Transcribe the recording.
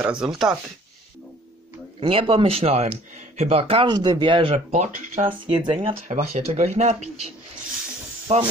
Rezultaty. Nie pomyślałem. Chyba każdy wie, że podczas jedzenia trzeba się czegoś napić.